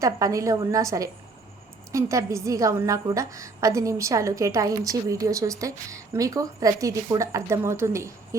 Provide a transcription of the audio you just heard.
పనిలో ఉన్నా సరే, ఎంత బిజీగా ఉన్నా కూడా 10 నిమిషాలు కేటాయించి వీడియో చూస్తే మీకు ప్రతిదీ కూడా అర్థమవుతుంది.